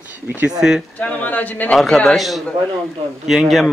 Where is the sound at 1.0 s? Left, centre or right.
Centre.